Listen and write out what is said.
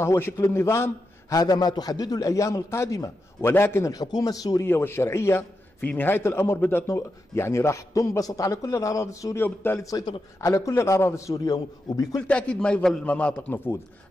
هو شكل النظام؟ هذا ما تحدده الأيام القادمة. ولكن الحكومة السورية والشرعية في نهاية الأمر بدأت يعني راح تنبسط على كل الأراضي السورية، وبالتالي تسيطر على كل الأراضي السورية، وبكل تأكيد ما يظل مناطق نفوذ.